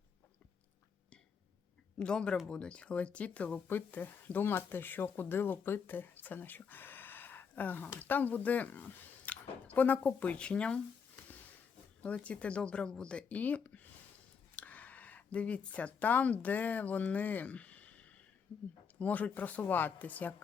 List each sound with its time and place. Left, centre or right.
2.0 s a man's voice: centre
11.2 s a sound: left
12.0 s speech: left